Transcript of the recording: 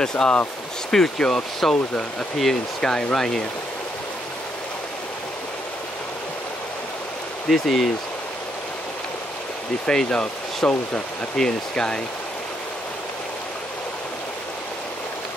Of spiritual of souls appear in sky right here. This is the face of souls appear in the sky.